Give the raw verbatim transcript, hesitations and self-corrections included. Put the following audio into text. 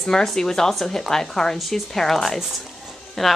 Mercy was also hit by a car and she's paralyzed. And I